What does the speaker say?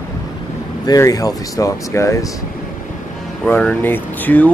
Very healthy stalks, guys. We're underneath two